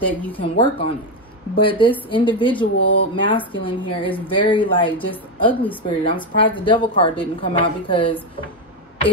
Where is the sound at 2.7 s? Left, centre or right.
Left.